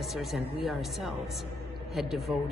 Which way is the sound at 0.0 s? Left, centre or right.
Centre.